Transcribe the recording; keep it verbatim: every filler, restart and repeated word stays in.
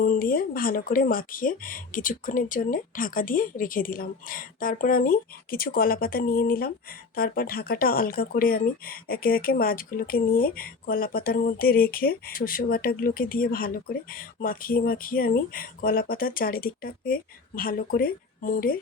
নুন দিয়ে ভালো করে মাখিয়ে কিছুক্ষণের জন্যে ঢাকা দিয়ে রেখে দিলাম। তারপর আমি কিছু কলা পাতা নিয়ে নিলাম। তারপর ঢাকাটা আলগা করে আমি একে একে মাছগুলোকে নিয়ে কলা পাতার মধ্যে রেখে সর্ষে বাটাগুলোকে দিয়ে ভালো করে মাখিয়ে মাখিয়ে আমি কলা পাতার চারিদিকটাকে ভালো করে মুড়ে।